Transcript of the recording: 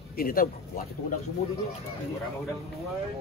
Ini teh buat itu udah subuh dinya. Urang mah udah.